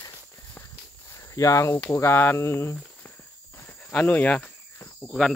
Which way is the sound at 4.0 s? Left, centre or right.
Left.